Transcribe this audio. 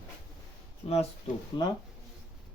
Наступна.